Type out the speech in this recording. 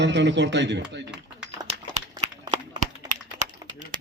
ಸ್ವಾಗತವನ್ನು ಕೋರ್ತಾ ಇದ್ದೀವಿ.